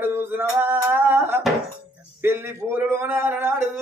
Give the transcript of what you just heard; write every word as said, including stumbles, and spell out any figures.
చూసినవా పెళ్లి పూలులో నాడు.